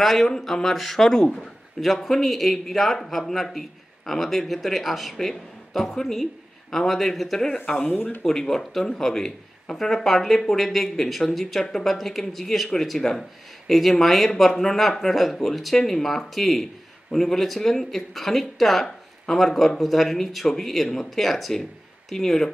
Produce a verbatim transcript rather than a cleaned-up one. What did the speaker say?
নারায়ণ আমার স্বরূপ। যখনই এই বিরাট ভাবনাটি আমাদের ভেতরে আসবে, তখনই আমাদের ভেতরের আমূল পরিবর্তন হবে। আপনারা পারলে পড়ে দেখবেন। সঞ্জীব চট্টোপাধ্যায়কে আমি জিজ্ঞেস করেছিলাম, এই যে মায়ের বর্ণনা আপনারা বলছেন, এই মা কে? উনি বলেছিলেন খানিকটা আমার গর্ভধারিণীর ছবি এর মধ্যে আছে। তিনি ওইরকম।